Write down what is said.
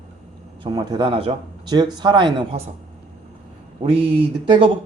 정말 대단하죠. 즉 살아있는 화석. 우리 늑대거북.